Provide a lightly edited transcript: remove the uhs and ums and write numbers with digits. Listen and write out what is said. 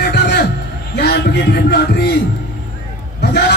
Ya pergi 33. Bajalan.